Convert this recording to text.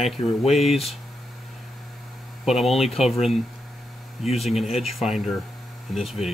Accurate ways, but I'm only covering using an Edgefinder in this video.